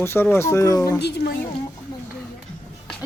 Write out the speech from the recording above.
옷 사러 왔어요. 만지지 마요. 엄마 거 만져요.